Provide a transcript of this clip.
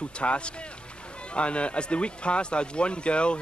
Task. And as the week passed, I had one girl.